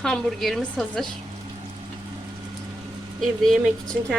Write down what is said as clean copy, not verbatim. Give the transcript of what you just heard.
Hamburgerimiz hazır. Evde yemek için.